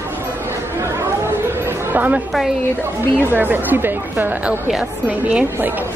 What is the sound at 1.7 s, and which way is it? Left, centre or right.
Chatter, right.